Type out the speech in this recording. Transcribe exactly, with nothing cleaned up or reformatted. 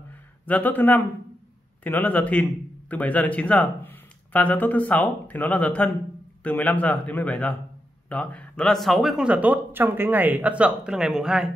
Giờ tốt thứ năm thì nó là giờ Thìn từ bảy giờ đến chín giờ. Và giờ tốt thứ sáu thì nó là giờ Thân từ mười lăm giờ đến mười bảy giờ. Đó, đó là sáu cái khung giờ tốt trong cái ngày Ất Dậu, tức là ngày mùng hai.